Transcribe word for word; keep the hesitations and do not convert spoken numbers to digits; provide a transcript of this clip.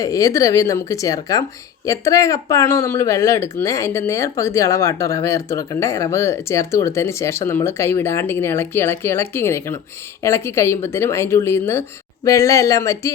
ഏത് റവയും നമുക്ക് ചേർക്കാം. എത്ര കപ്പാണോ നമ്മൾ വെള്ളം എടുക്കുന്നത് അതിന്റെ നേർ പകുതി അളവാട്ടോ റവ ചേർത്ത് കൊടുക്കണ്ടേ. റവ ചേർത്ത് കൊടുത്തതിന് ശേഷം നമ്മൾ കൈ വിടാണ്ട് ഇങ്ങനെ ഇളക്കി ഇളക്കി ഇളക്കി ഇങ്ങനെ വെക്കണം. ഇളക്കി കഴിയുമ്പോഴത്തേനും അതിന്റെ ഉള്ളിൽ നിന്ന് വെള്ളമെല്ലാം വറ്റി.